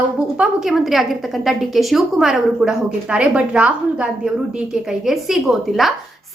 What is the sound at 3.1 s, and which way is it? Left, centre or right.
A woman's voice, centre.